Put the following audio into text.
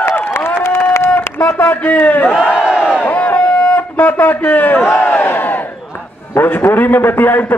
भारत माता की, भारत माता की। भोजपुरी में बतियाई तो।